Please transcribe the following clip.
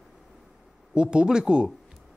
O público.